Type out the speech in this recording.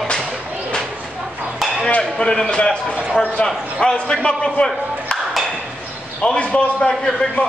Yeah, you put it in the basket. That's perfect time. All right, let's pick them up real quick. All these balls back here, pick them up.